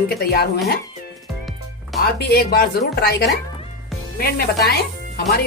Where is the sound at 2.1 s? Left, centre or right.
Left.